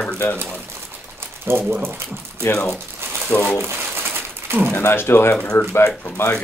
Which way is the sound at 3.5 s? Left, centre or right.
Right.